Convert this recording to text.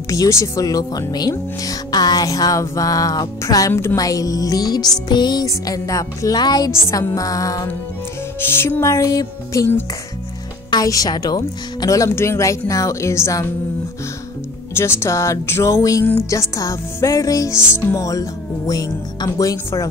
Beautiful look on me. I have primed my lid space and applied some shimmery pink eyeshadow, and all I'm doing right now is just drawing just a very small wing. I'm going for a